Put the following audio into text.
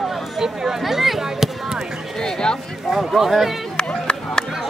If you're on this side of the line. There you go. Oh, go ahead.